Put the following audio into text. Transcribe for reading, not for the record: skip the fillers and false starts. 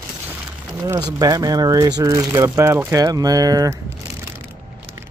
Some Batman erasers. You got a Battle Cat in there.